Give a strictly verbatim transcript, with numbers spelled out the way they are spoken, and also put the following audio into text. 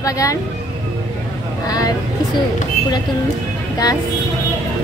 বাগান আর কিছু পুরাতন গাছ।